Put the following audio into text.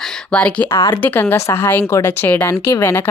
వారికి ఆర్థికంగా సహాయం కూడా చేయడానికి వెనక.